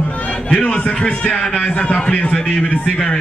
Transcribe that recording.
You know, so Christiana is not a place where deal with the cigarette.